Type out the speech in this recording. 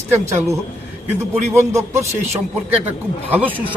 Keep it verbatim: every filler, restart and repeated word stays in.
System চালু হোক, কিন্তু পরিবহন দপ্তর সেই সম্পর্কে একটা খুব ভালো।